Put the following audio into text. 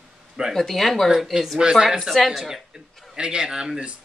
Right. But the N-word is front and center. And again, I'm in this.